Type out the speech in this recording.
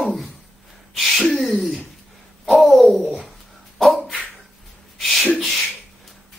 Chi, O, Unk, Shich.